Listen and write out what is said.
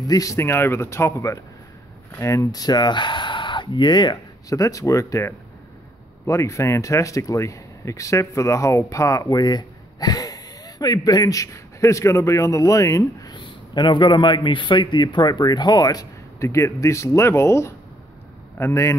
This thing over the top of it. And yeah, so that's worked out bloody fantastically, except for the whole part where my bench is going to be on the lean and I've got to make me feet the appropriate height to get this level, and then.